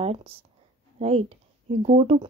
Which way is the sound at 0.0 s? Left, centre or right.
Right.